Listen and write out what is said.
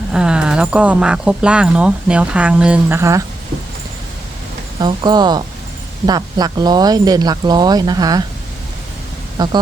แล้วก็มาครบล่างเนาะแนวทางหนึ่งนะคะ แล้วก็ ดับหลักร้อยเด่นหลักร้อยนะคะ แล้วก็